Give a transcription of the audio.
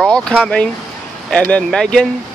All coming, and then Megan.